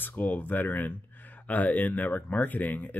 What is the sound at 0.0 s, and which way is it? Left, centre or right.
Speech, left.